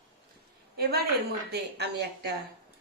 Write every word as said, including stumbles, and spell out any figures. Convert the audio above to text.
এবার এর মধ্যে আমি একটা